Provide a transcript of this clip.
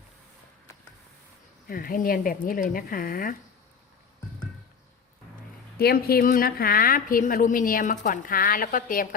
ให้เนียนแบบนี้เลยนะคะ เตรียมพิมพ์นะคะ พิมพ์อลูมิเนียมมาก่อนค่ะ แล้วก็เตรียม